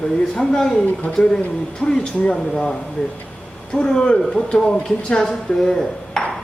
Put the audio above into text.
이게 상당히 겉절이는 이 풀이 중요합니다. 근데 풀을 보통 김치 하실 때